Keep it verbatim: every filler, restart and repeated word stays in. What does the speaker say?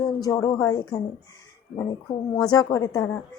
জড়ো হয় এখানে, মানে খুব মজা করে তারা।